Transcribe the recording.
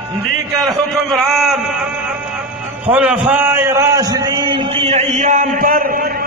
दीगर हुक्मरान खुलफाए राशिदीन की अय्याम पर।